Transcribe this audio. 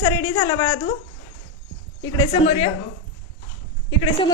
Ready झाला बाळा तू? इकडे समोर ये, इकडे समोर.